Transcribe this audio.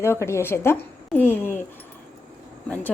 ఏదో ఒకటి చేసేద్దాం. ఈ మంచిగా.